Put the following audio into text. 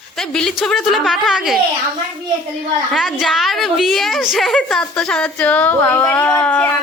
তাই বিলির ছবিটা তুলে পাঠা আগে। আমার বিয়ে তাহলে বল। হ্যাঁ, যার বিয়ে সে তার তো সাজাচ্ছ বাবা।